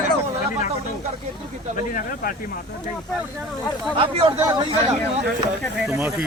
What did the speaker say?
آپ ہی اٹھ جانا، صحیح گل آ۔ تماشی۔